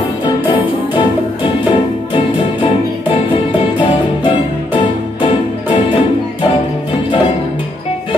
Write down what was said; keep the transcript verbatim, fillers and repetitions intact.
(no speech)